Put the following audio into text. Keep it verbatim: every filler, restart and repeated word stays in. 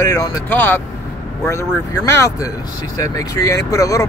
It on the top where the roof of your mouth is. She said make sure you only put a little